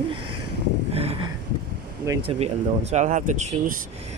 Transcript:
I'm going to be alone. So I'll have to choose.